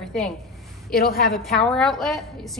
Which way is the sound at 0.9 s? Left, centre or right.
Left.